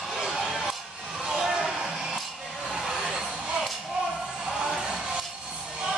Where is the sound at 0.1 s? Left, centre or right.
Centre.